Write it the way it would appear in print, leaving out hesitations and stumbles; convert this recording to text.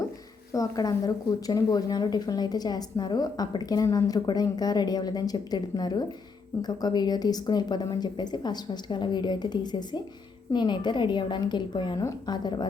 So అక్కడ అందరూ కూర్చొని భోజనాలు టిఫిన్లు అయితే చేస్తున్నారు. అప్పటికే నన్ను అందరూ కూడా ఇంకా రెడీ అవ్వలేదని చెప్పి తిడుతున్నారు. ఇంకొక వీడియో తీసుకుని వెళ్ళిపోదామని చెప్పేసి ఫస్ట్గా అలా వీడియో అయితే తీసేసి నేనైతే రెడీ అవ్వడానికి వెళ్ళిపోయాను. ఆ తర్వాత.